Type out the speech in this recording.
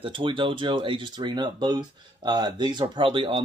The Toy Dojo, ages 3 and up booth. These are probably on